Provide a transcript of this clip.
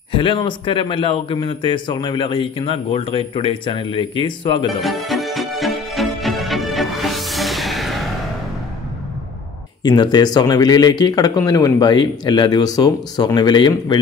Hello നമസ്കാരം എല്ലാവർക്കും. ഇന്നത്തെ സ്വർണ്ണവില അറിയിക്കുന്ന gold rate today ചാനലിലേക്ക് സ്വാഗതം. ഇന്നത്തെ സ്വർണ്ണവിലയിലേക്ക് കടക്കുന്നതിന് മുൻപായി എല്ലാ ദിവസവും സ്വർണ്ണവിലയും